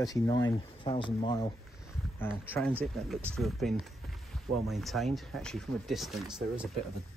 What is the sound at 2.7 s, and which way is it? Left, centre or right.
Speech, centre.